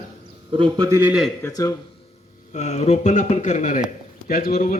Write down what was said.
रोपं दिलेले आहेत, त्याचं रोपण आपण करणार आहे. त्याचबरोबर.